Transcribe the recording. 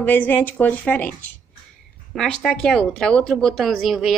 Talvez venha de cor diferente. Mas tá aqui a outra. Outro botãozinho veio.